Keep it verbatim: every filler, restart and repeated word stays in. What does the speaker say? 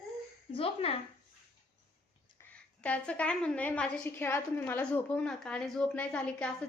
झोप ना. त्याचं काय म्हणणं आहे, माझ्याशी खेळा तुम्ही, मला झोपवू नका. आणि झोप नाही झाली की असं.